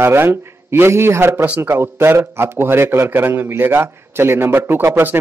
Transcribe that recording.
रंग। यही हर प्रश्न का उत्तर आपको हरे कलर के रंग में मिलेगा। चलिए नंबर 2 का प्रश्न।